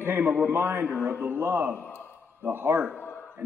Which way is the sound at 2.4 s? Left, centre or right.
Right.